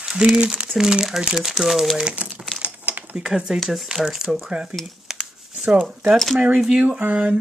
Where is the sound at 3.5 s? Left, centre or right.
Centre.